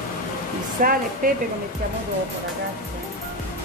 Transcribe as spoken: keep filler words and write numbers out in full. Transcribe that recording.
Il sale e pepe lo mettiamo dopo, ragazzi.